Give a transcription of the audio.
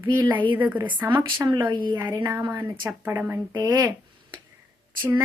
వీళ్ళ ఐదుగురు సమక్షంలో ఈ హరినామాన్ని చెప్పడం అంటే చిన్న.